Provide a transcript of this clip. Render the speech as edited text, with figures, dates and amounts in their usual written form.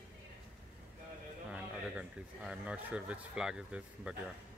And other countries. I'm not sure which flag is this, but yeah.